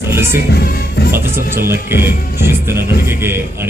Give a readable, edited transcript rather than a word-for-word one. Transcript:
ಸಲ್ಲಿಸಿ ಪಥಸಂಚಲನಕ್ಕೆ ಶಿಸ್ತಿನ ನಡಿಗೆಗೆ.